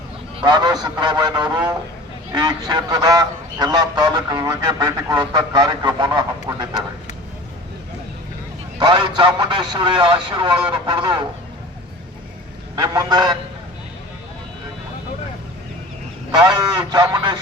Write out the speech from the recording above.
ನಾನು, ಸಿದ್ದರಾಮಯ್ಯನವರು ಈ ಕ್ಷೇತ್ರದ ಎಲ್ಲಾ ತಾಲೂಕುಗಳಿಗೆ ಭೇಟಿ ಕೊಡುವಂತ ಕಾರ್ಯಕ್ರಮವನ್ನು ಹಮ್ಮಿಕೊಂಡಿದ್ದೇವೆ. ತಾಯಿ ಚಾಮುಂಡೇಶ್ವರಿಯ ಆಶೀರ್ವಾದವನ್ನು ಪಡೆದು ನಿಮ್ಮ ಮುಂದೆ ತಾಯಿ ಚಾಮುಂಡೇಶ್ವರಿ.